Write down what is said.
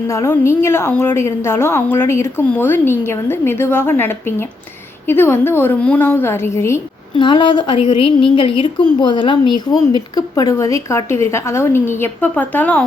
இருந்தாலும் நீங்களும் அவங்களோட இருந்தாலும் அவங்களோட இருக்கும்போது நீங்கள் வந்து மெதுவாக நடப்பீங்க. இது வந்து ஒரு மூணாவது அறிகுறி. நாலாவது அறிகுறி, நீங்கள் இருக்கும் போதெல்லாம் மிகவும் வெட்கப்படுவதை காட்டுவீர்கள். அதாவது நீங்கள் எப்போ பார்த்தாலும்.